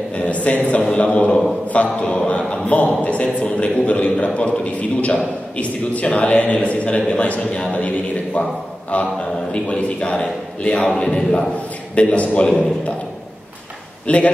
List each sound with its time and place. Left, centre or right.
0.1 s a man's voice: left
12.4 s a man's voice: centre
14.0 s a man's voice: left